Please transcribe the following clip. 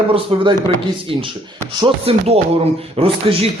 Розповідають про якісь інші. Що з цим договором? Розкажіть.